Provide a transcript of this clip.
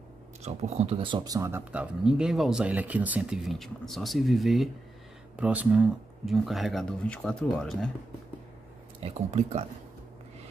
Só por conta dessa opção adaptável. Ninguém vai usar ele aqui no 120, mano. Só se viver próximo de um carregador 24 horas, né? É complicado.